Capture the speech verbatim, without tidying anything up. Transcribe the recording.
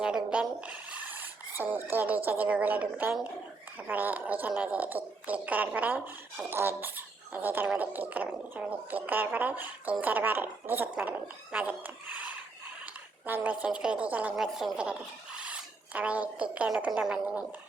ঢুকবেন, ঢুকে যে গুগলে ঢুকবেন, তারপরে ওইখানে যে ক্লিক করার পরে অ্যাডস যেটার মধ্যে ক্লিক করবেন, এটার মধ্যে ক্লিক করার পরে তিন চারবার রিসেট মারবেন বাজেটটা। ল্যাঙ্গুয়েজ চেঞ্জ করে দিকে ল্যাঙ্গুয়েজ চেঞ্জ দেখাইতেছে। তারপরে ক্লিক করে নতুন নাম্বার নেবেন।